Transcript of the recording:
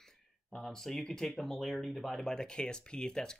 So you could take the molarity divided by the KSP if that's